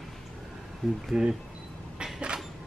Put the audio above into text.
Okay.